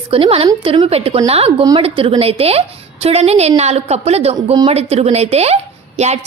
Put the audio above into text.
మనం తురిమి పెట్టుకున్న గుమ్మడి తురుగునైతే చూడండి, నేను 4 కప్పుల గుమ్మడి తురుగునైతే యాడ్.